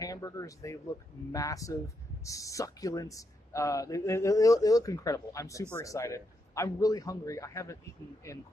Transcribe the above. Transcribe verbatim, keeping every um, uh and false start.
Hamburgers. They look massive, succulent. Uh, they, they, they look incredible. I'm super excited. So good. I'm really hungry. I haven't eaten in